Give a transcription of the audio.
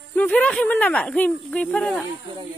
नुफेराखैमोन नामा? गैफेरा।